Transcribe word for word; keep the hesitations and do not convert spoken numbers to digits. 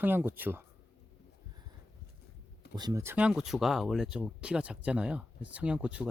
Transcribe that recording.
청양고추 보시면 청양고추가 원래 좀 키가 작잖아요. 그래서 청양고추가